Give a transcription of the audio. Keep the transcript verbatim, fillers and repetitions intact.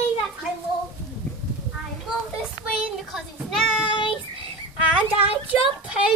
That I love. I love the swing because it's nice and I jump.